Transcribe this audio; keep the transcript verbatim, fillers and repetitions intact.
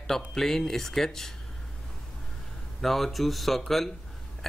A plane sketch. Now choose circle.